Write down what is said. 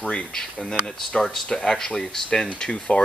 Reach, and then it starts to actually extend too far.